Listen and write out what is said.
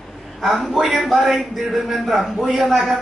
அம்புயன் வரைந்திடும் என்று அம்புயனக.